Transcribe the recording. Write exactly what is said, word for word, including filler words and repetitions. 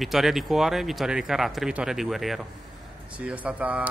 Vittoria di cuore, vittoria di carattere, vittoria di guerriero. Sì, è stata.